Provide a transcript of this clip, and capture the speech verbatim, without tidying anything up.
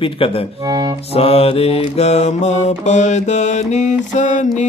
Repeat करते हैं, सा रे ग म प द नि सा नि।